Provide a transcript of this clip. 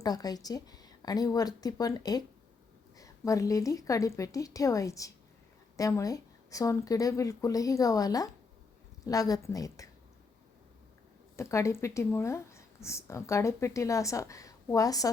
टाकायचे आणि वरती पण एक भरलेली काडीपेटी ठेवायची. त्यामुळे सोनकिडे बिलकुलही गव्हाला लागत नाहीत. तर काडीपेटीमुळं काडीपेटीला असा वास.